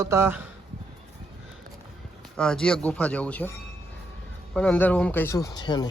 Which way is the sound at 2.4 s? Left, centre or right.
Centre.